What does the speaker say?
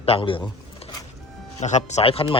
ด่างเหลือง นะครับ สายพันธุ์ใหม่